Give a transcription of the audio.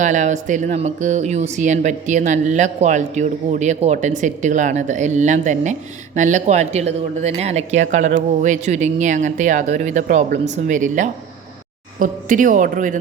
കാലാവസ്ഥയിൽ നമുക്ക് യൂസ് ചെയ്യാൻ പറ്റിയ നല്ല ക്വാളിറ്റിയോട് കൂടിയ കോട്ടൺ സെറ്റുകളാണിത് എല്ലാം തന്നെ. നല്ല ക്വാളിറ്റി ഉള്ളത് കൊണ്ട് തന്നെ അലക്കിയ കളറ് പോവുകയോ ചുരുങ്ങിയ അങ്ങനത്തെ യാതൊരുവിധ പ്രോബ്ലംസും വരില്ല. ഒത്തിരി ഓർഡർ വരുന്ന.